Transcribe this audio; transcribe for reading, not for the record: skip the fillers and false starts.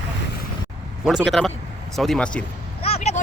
Gold souk എത്ര? Saudi മസ്ജിദ്.